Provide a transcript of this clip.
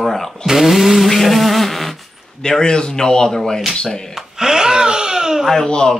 There is no other way to say it. I love